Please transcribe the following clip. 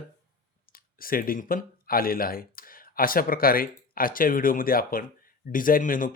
Shading पण आलेलं आहे. अशा प्रकारे आजच्या व्हिडिओमध्ये आपण डिझाईन मेनू.